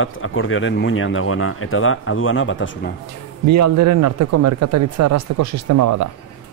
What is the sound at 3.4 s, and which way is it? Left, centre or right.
Speech, right.